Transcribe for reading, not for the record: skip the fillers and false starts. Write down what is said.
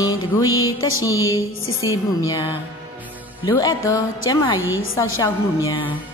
တကိုယ်ရည်သန့်ရှင်းရေးစစ်ဆေးမှုများ၊ လိုအပ်သောကျန်းမာရေးစောင့်ရှောက်မှုများ။